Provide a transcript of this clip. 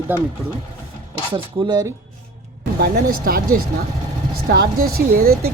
చూద్దాం ఇప్పుడు ఒకసారి స్కూల్ బండి అనేది స్టార్ట్ చేసి ఏదైతే.